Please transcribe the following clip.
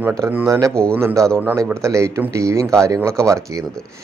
ഇൻവെർട്ടറിൽ നിന്ന് തന്നെ പോകുന്നുണ്ട്. അതുകൊണ്ടാണ് ഇവിടുത്തെ ലൈറ്റും ടിവിയും കാര്യങ്ങളൊക്കെ വർക്ക് ചെയ്യുന്നത്.